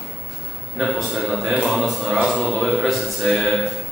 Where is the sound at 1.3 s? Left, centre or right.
Centre.